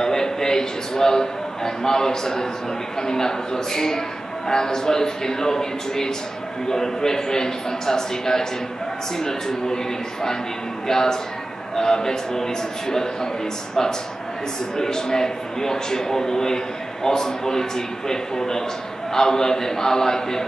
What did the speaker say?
Web page as well, and my website is going to be coming up as well soon. And as well, if you can log into it, we got a great range, fantastic item, similar to what you can find in Gasp, Better Bodies and a few other companies. But this is a British made from Yorkshire all the way, awesome quality, great product. I wear them, I like them.